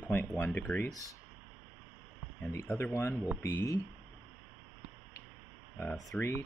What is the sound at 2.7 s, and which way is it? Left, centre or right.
Speech, left.